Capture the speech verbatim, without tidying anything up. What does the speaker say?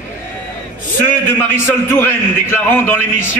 Ceux de Marisol Touraine déclarant dans l'émission